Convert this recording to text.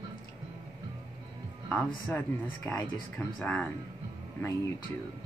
All of a sudden, this guy just comes on my YouTube.